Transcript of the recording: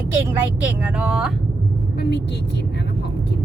เก่งไรเก่งอะเนาะ มันมีกี่กลิ่นนะน้ำหอมกลิ่น